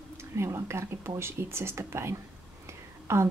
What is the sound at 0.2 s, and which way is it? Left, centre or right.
Speech, right.